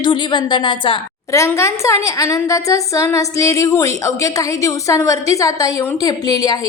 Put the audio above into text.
धुलिवंदनाचा. रंगांचा आणि आनंदाचा सण असलेली होळी अवघ्या काही दिवसांवरतीच आता येऊन ठेपलेली आहे.